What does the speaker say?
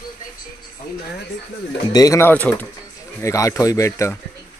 देखना और छोट एक आठ होई बेड तो।